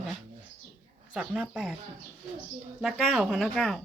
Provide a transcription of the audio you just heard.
นะ สักหน้า8หน้า9ค่ะหน้า9